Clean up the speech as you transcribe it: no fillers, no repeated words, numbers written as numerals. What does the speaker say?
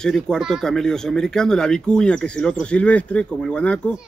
Y cuarto camélido sudamericano, la vicuña, que es el otro silvestre, como el guanaco.